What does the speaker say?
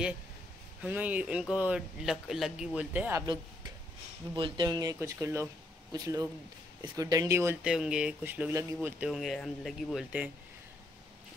ये हम लोग इनको लग्गी बोलते हैं, आप लोग भी बोलते होंगे। कुछ लोग इसको डंडी बोलते होंगे, कुछ लोग लग्गी बोलते होंगे, हम लग्गी बोलते हैं।